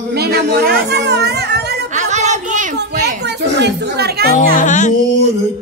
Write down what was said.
Me enamoré. Hágalo, hágalo, hágalo bien, pues. Con eco en su garganta. Amor.